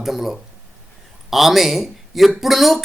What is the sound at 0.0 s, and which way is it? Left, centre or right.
Speech, centre.